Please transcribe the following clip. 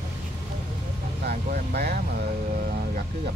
Đang có em bé mà cứ gặp.